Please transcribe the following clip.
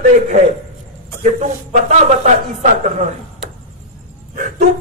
एक है कि तू पता बता ईसा कहां है, तू।